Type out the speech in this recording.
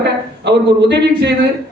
அவருக்கு ஒரு உதவி செய்து.